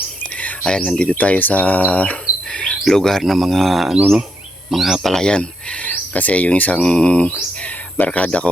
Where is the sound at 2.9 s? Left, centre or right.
Centre.